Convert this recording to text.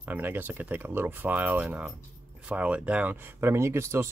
I mean, I guess I could take a little file and file it down, but I mean, you could still